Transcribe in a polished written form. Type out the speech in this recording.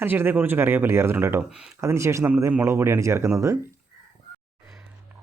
അതിനുശേഷം കുറച്ച് കറിവേപ്പില ചേർത്തിട്ടുണ്ട് കേട്ടോ. അതിനുശേഷം നമ്മളിത് മുളക് പൊടിയാണ് ചേർക്കുന്നത്.